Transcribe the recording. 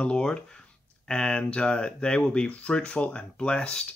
Lord, and they will be fruitful and blessed.